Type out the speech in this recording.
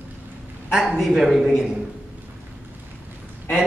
At the very beginning. And